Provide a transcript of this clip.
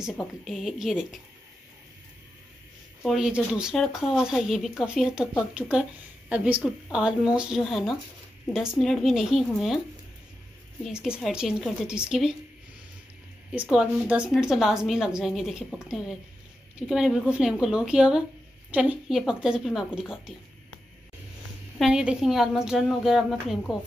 से पक, ये देखें। और ये जो दूसरा रखा हुआ था ये भी काफ़ी हद तक पक चुका है। अभी इसको आलमोस्ट जो है ना 10 मिनट भी नहीं हुए हैं। ये इसकी साइड चेंज कर देती हूँ इसकी भी। इसको ऑलमोस्ट 10 मिनट तो लाजमी लग जाएंगे देखिए पकते हुए, क्योंकि मैंने बिल्कुल फ्लेम को लो किया हुआ है। चलिए ये पकता है तो फिर मैं आपको दिखाती हूँ। फ्रेंड ये देखेंगे ऑलमोस्ट डन हो गया। अब मैं फ्लेम को ऑफ।